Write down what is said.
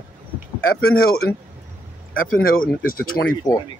Effing Hilton. Effing Hilton is the 24th.